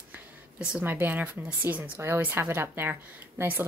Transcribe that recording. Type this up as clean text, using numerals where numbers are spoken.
This is my banner from this season, so I always have it up there. Nice little